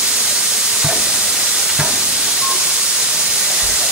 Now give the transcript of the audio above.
(no speech)